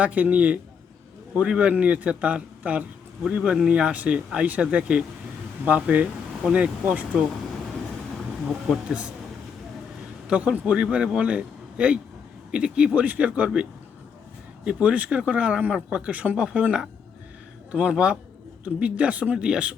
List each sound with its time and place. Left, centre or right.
0.0 s a man's voice: right
8.9 s speech: centre
10.2 s a man's voice: centre